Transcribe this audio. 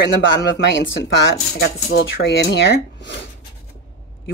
In the bottom of my Instant Pot, I got this little tray in here. You